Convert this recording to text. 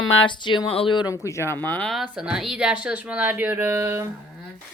Mars'cığımı alıyorum kucağıma. Sana iyi ders çalışmalar diyorum.